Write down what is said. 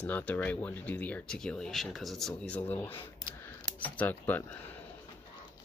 Not the right one to do the articulation because he's a little stuck, but.